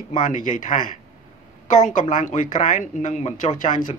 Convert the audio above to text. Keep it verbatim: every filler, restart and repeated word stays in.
បាននិយាយថា កងកម្លាំងអ៊ុយក្រែននឹងមិនចុះចាញ់។